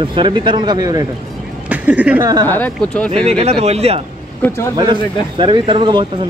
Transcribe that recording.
Sir भी तरुण का favourite है। अरे कुछ और नहीं, गलत बोल दिया, कुछ और फेवरेट है। सर भी तरुण को बहुत पसंद।